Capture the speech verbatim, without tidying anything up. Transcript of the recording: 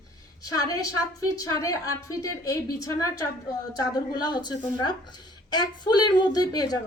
সাড়ে সাত ফিট সাড়ে আট ফিটের এই বিছানার চাদরগুলা হচ্ছে তোমরা এক ফুলের মধ্যে পেয়ে যাবে।